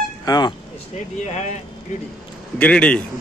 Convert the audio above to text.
हाँ, स्टेट ये है गिरिडीह। गिरिडीह।